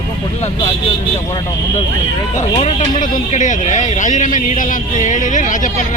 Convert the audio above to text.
ಕೊಡಲಿಲ್ಲ ಅಂದ್ರೆ ರಾಜ್ಯದಿಂದ ಹೋರಾಟ ಮುಂದುವರಿಸ್ತೀವಿ ಅಂತ ಹೇಳ್ತಾ. ಸರ್, ಹೋರಾಟ ಮಾಡೋದು ಒಂದ್ ಕಡೆ ಆದ್ರೆ ರಾಜೀನಾಮೆ ನೀಡಲ್ಲ ಅಂತ ಹೇಳಿದ್ರೆ ರಾಜ್ಯಪಾಲರ.